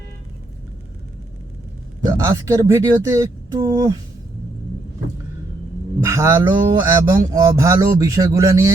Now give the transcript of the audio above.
তো আজকের ভিডিওতে একটু ভালো এবং অভালো বিষয়গুলো নিয়ে।